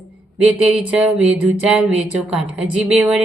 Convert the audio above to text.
2 તેરી 6, 2 દુ 4, 2 ચોક 8. હજી 2 વડે.